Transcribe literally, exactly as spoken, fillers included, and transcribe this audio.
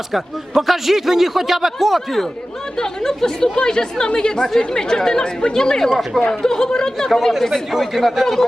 Покажіть мені хоча б копію. Ну, дали, ну поступай же з нами, як з людьми, чого ти нас поділила? Договор однаковий. Давати відповіді на такі.